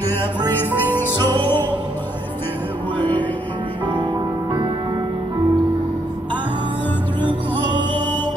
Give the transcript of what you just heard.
Everything's all by the way.